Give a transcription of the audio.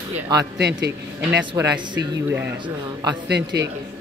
Authentic, and that's what I see you as. Authentic.